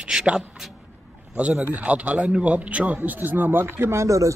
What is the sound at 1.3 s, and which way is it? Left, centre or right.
A man's voice, right.